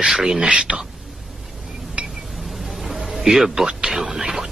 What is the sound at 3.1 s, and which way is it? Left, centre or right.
Speech, centre.